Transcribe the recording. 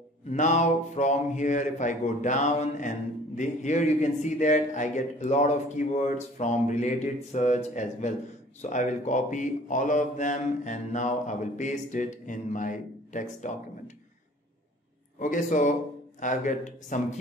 Now from here, if I go down and here you can see that I get a lot of keywords from related search as well. So I will copy all of them and now I will paste it in my text document. Okay, so I've got some